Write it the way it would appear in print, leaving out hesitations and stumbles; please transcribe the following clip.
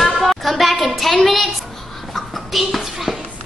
Come back in 10 minutes. Uncle Ben's fries.